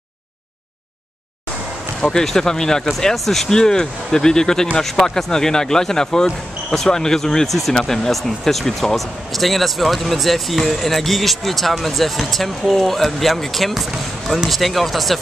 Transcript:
Okay, Stefan Minak, das erste Spiel der BG Göttingen in der Sparkassenarena, gleich ein Erfolg. Was für ein Resümee ziehst du nach dem ersten Testspiel zu Hause? Ich denke, dass wir heute mit sehr viel Energie gespielt haben, mit sehr viel Tempo. Wir haben gekämpft und ich denke auch, dass der